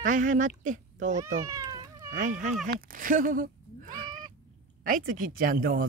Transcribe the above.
はいはい、待って。とうとう。はいはいはい。はい、月ちゃんどう。